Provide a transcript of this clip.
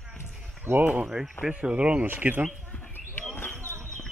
Wow, έχει πέσει ο δρόμος, κοίτα.